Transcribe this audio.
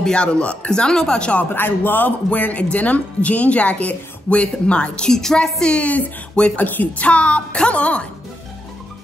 Be out of luck. Because I don't know about y'all, but I love wearing a denim jean jacket with my cute dresses, with a cute top. Come on.